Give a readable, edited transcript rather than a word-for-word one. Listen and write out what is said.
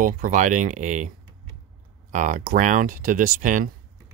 Providing a ground to this pin.